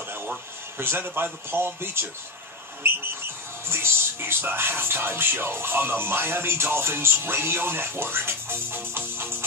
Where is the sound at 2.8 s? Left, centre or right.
Right.